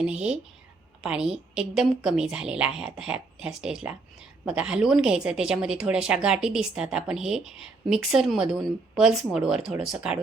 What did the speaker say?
हे पाणी एकदम कमी झालेलं आहे आता ह्या ह्या स्टेजला. बघा, हलवून घ्यायचं. त्याच्यामध्ये थोड्याशा गाठी दिसतात. आपण हे मिक्सरमधून पल्स मोडवर थोडंसं काढून.